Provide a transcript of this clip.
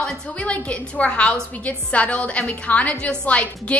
Until we like get into our house, we get settled, and we kind of just like get